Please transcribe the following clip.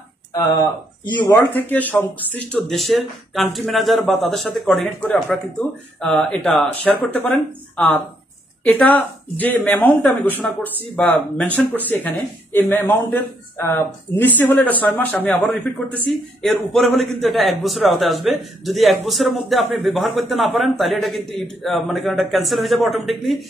ই world থেকে সংশ্লিষ্ট দেশের কান্ট্রি ম্যানেজার বা তাদের সাথে কোঅর্ডিনেট করে আপনারা কিন্তু এটা শেয়ার করতে পারেন। আর এটা যে অ্যামাউন্ট আমি ঘোষণা করছি বা মেনশন করছি এখানে, এই অ্যামাউন্টের নিচে হলে এটা 6 মাস, আমি আবার রিপিট করতেছি, এর উপরে হলে কিন্তু এটা 1 বছরের আওতায় আসবে। যদি 1 বছরের মধ্যে আপনি ব্যবহার করতে না পারেন তাহলে এটা কিন্তু মানে এটা ক্যান্সেল হয়ে যাবে অটোমেটিকলি।